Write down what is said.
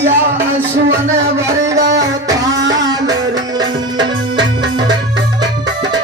आंसुअन भर गयो थाल री।